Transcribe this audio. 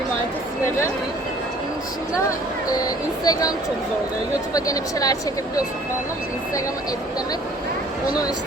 Cumartesileri. Onun dışında Instagram çok zor oluyor. YouTube'a gene bir şeyler çekebiliyorsun falan ama Instagram'ı editlemek, onu işte.